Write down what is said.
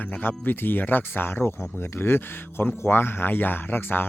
นะครับวิธีรักษาโรคหอบหืดหรือค้นคว้าหายารักษา